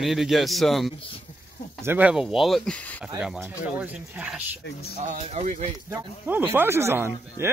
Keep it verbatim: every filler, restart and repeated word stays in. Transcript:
Need to get some. Does anybody have a wallet? I forgot mine. Ten dollars in cash. Uh, are we, wait. Oh, the flash is on. Yeah.